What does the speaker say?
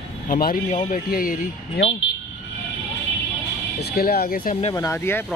हमारी म्याऊं बैठी है, ये रही म्याऊं। इसके लिए आगे से हमने बना दिया है।